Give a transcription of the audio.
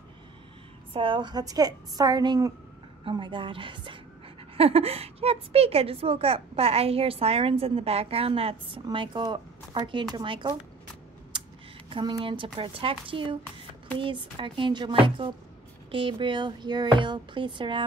So let's get starting. Oh my God. Can't speak, I just woke up. But I hear sirens in the background. That's Michael, Archangel Michael, coming in to protect you. Please, Archangel Michael, Gabriel, Uriel, please surround